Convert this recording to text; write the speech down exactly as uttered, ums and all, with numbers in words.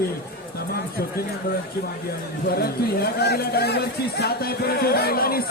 तमाम शौकीन मंडळांची मांडी आलेली. परंतु ह्या गाडीला ड्रायव्हरची साथ आहे, परंतु बैलांनी.